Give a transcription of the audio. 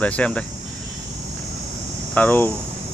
Để xem đây. Taro.